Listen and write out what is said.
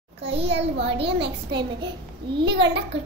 ಕೈಯಲ್ಲಿ ಹೊಡಿ next time ಇಲ್ಲಿ ಗಂಟ.